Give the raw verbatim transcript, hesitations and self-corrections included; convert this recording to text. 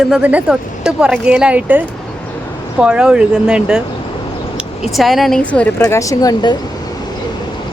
ന്നതിന്റെ തൊട്ട് പുറകിലായിട്ട് പുഴ ഒഴുകുന്നുണ്ട്. ഇച്ചായനാണെങ്കിൽ സൂര്യപ്രകാശം കൊണ്ട്.